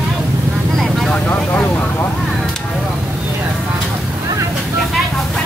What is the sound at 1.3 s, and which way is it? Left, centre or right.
Speech, left.